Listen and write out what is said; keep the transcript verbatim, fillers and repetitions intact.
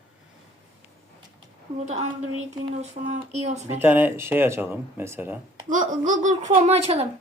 Burada Android, Windows falan, iOS var. Bir tane şey açalım mesela. Go- Google Chrome'u açalım.